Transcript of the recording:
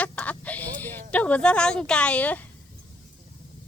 Rau kuv txoj hlab nkais.